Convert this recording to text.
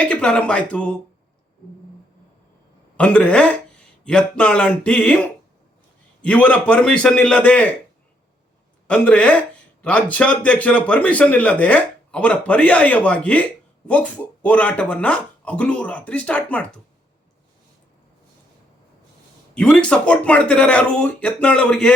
ಏಕೆ ಪ್ರಾರಂಭ ಆಯಿತು ಅಂದರೆ, ಯತ್ನಾಳ್ ಅಂಡ್ ಟೀಮ್ ಇವರ ಪರ್ಮಿಷನ್ ಇಲ್ಲದೆ, ಅಂದರೆ ರಾಜ್ಯಾಧ್ಯಕ್ಷರ ಪರ್ಮಿಷನ್ ಇಲ್ಲದೆ ಅವರ ಪರ್ಯಾಯವಾಗಿ ವಕ್ಫ್ ಹೋರಾಟವನ್ನ ಹಗಲು ರಾತ್ರಿ ಸ್ಟಾರ್ಟ್ ಮಾಡ್ತು. ಇವ್ರಿಗೆ ಸಪೋರ್ಟ್ ಮಾಡ್ತಿರಾರ ಯಾರು? ಯತ್ನಾಳ್ ಅವರಿಗೆ.